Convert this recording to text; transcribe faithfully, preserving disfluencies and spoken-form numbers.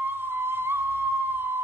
(no speech)